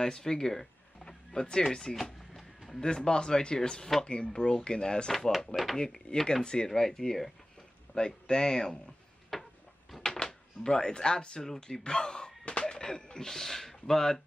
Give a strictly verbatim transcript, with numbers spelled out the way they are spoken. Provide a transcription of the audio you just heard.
Nice figure. But seriously, this box right here is fucking broken as fuck. Like, you, you can see it right here. Like, damn. Bruh, it's absolutely broken. But